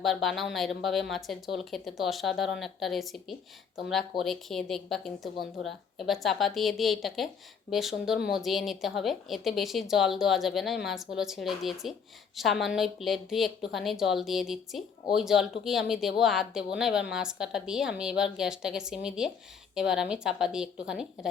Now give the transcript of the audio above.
একবার বানাও না এরমভাবে মাছের ঝোল, খেতে তো অসাধারণ একটা রেসিপি, তোমরা করে খেয়ে দেখবা কিন্তু বন্ধুরা। এবার চাপা দিয়ে দিয়ে এটাকে বেশ সুন্দর মজিয়ে নিতে হবে। এতে বেশি জল দেওয়া যাবে না, এই মাছগুলো ছেড়ে দিয়েছি। সামান্যই প্লেট ধুয়ে একটুখানি জল দিয়ে দিচ্ছি, ওই জলটুকুই আমি দেবো, আর দেবো না। এবার মাছ কাটা দিয়ে আমি এবার গ্যাসটাকে সিমি দিয়ে এবার আমি চাপা দিয়ে একটুখানি।